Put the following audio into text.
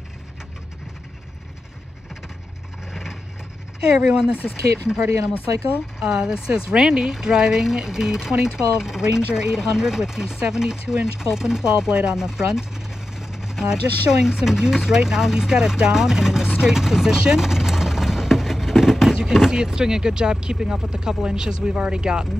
Hey everyone, this is Kate from Party Animal Cycle. This is Randy driving the 2012 Ranger 800 with the 72-inch Kolpin plow blade on the front. Just showing some use right now. He's got it down and in the straight position. As you can see, it's doing a good job keeping up with the couple inches we've already gotten.